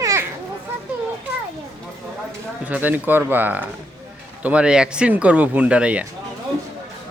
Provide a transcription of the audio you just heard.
তুমি শয়তানি করবা, তোমার অ্যাক্সিডেন্ট করবো ফোনটা রাইয়া।